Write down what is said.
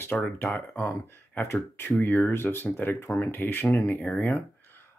Started after 2 years of synthetic tormentation in the area.